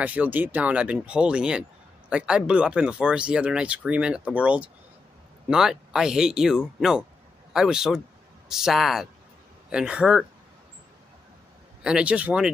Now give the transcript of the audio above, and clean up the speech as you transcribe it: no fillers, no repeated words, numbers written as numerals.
I feel deep down I've been holding in. Like, I blew up in the forest the other night screaming at the world. Not, I hate you. No, I was so sad and hurt. And I just wanted